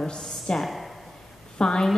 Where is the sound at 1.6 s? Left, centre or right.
Centre.